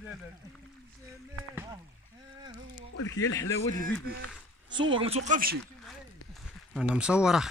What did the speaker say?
وهذيك هي الحلاوة ديال الفيديو، صور ما توقفش. أنا مصور.